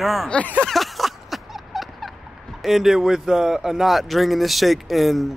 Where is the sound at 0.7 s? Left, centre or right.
Centre.